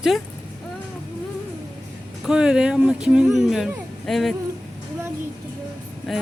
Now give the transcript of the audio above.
Aa, bunun Koy oraya ama kimin bilmiyorum. Evet. Buna giydiriyoruz.